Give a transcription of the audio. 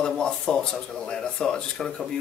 Than what I thought I was going to learn. I thought I just got to come.